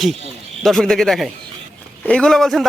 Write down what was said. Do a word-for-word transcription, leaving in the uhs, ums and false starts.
দর্শকদেরকে দেখাই। এইগুলো বলছেন।